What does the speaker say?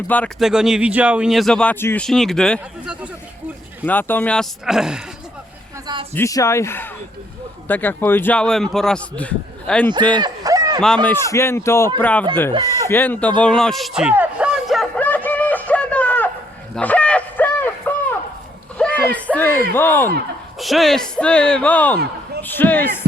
Park tego nie widział i nie zobaczy już nigdy. Natomiast dzisiaj, tak jak powiedziałem, po raz enty mamy święto prawdy, święto wolności. Rządzie, zdradziliście nas! Wszyscy won! Wszyscy won! Wszyscy won! Wszyscy!